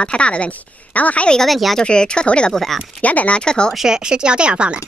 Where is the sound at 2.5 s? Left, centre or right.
Centre.